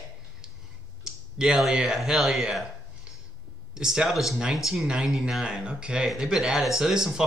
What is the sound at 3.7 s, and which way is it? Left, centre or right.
Speech, centre.